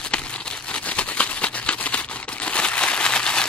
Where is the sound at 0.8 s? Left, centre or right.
Left.